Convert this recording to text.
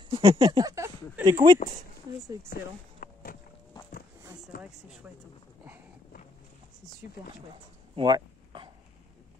T'es cuite. C'est excellent. Ah, c'est vrai que c'est chouette, hein. C'est super chouette. Ouais.